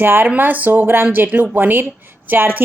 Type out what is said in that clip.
જારમાં 100 ગ્રામ જેટલું પનીર, 4થી